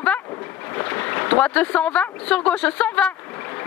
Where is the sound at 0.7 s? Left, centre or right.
Left.